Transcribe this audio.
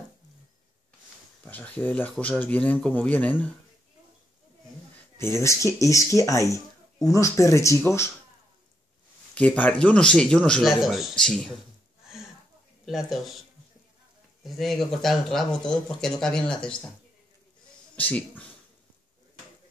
Pasa que las cosas vienen como vienen. Pero es que hay unos perrechicos que yo no sé lo que parece. Sí. Platos. Se tiene que cortar el rabo todo porque no cabían en la cesta. Sí.